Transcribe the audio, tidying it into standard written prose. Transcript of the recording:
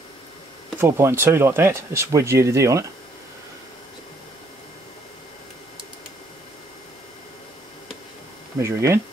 4.2 like that. Let's wedge the LED on it. Measure again.